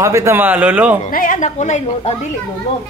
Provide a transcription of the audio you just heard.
Hapit na mga lolo. Nay anak walay lolo, dili lolo.